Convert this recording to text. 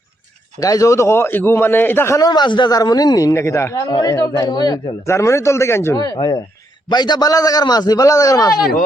Guys, ও দেখো, ইগু মানে, ইটা কানোর মাছ, ইটা জার্মানির নি না কিতা? জার্মানির তল থেকে আনছইন? হয়। ভাই, ইটা বালা জাগার মাছ নি, বালা জাগার মাছ নি?